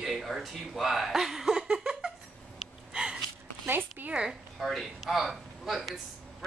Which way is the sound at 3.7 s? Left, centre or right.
Right.